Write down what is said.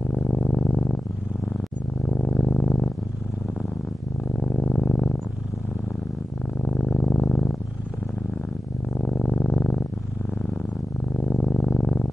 (no speech)